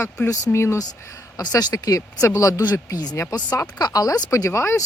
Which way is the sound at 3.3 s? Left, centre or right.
Left.